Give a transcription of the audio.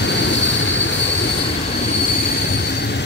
(no speech)